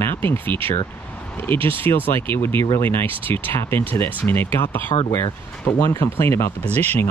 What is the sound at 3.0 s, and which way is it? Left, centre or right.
Speech, right.